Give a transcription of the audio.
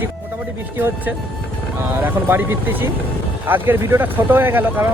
মোটামুটি বৃষ্টি হচ্ছে, আর এখন বাড়ি ফিরতেছি। আজকের ভিডিওটা ছোট হয়ে গেল, কারণ।